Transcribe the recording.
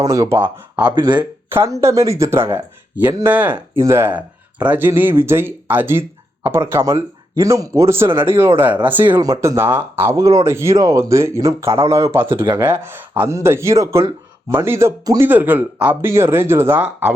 அவனுங்கப்பா அப்படின்னு கண்டமேனிக்கு திட்டுறாங்க. என்ன இந்த ரஜினி, விஜய், அஜித், அப்புறம் கமல், இன்னும் ஒரு சில நடிகர்களோட ரசிகர்கள் மட்டும்தான் அவங்களோட ஹீரோ வந்து இன்னும் கடவுளாகவே பார்த்துட்டு இருக்காங்க. அந்த ஹீரோக்கள் மனித புனிதர்கள் அப்படிங்கிற ரேஞ்சில் தான்.